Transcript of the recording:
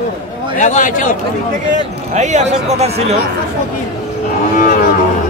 ভাই আসার কথা ছিল।